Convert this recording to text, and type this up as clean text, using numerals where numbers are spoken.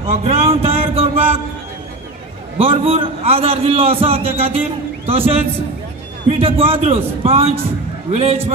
हो ग्रावंड तयार करपाक भरपूर आदार दिल्लो आसा ते खातीर. तशेंच पीटर क्वाद्रुस पंच विलेज.